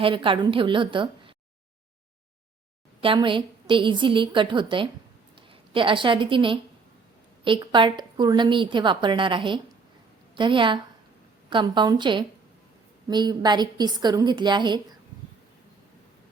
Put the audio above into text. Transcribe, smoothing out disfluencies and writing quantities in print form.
बाहेर काढून ठेवलं होतं, त्यामुळे ते इझिली कट होतं आहे. ते अशा रीतीने एक पार्ट पूर्ण मी इथे वापरणार आहे. तर ह्या कंपाऊंडचे मी बारीक पीस करून घेतले आहेत.